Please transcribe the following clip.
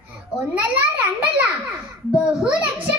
ഒന്നല്ല രണ്ടല്ല, ബഹുലക്ഷം.